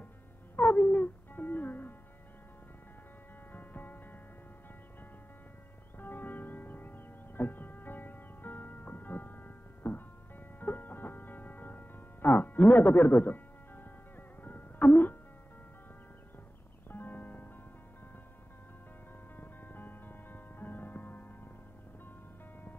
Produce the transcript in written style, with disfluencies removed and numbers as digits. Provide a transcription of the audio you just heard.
ഓ പിന്നെ. ആ, ഇനി ആ തൊപ്പി എടുത്ത് വെച്ചോ. അമ്മേ.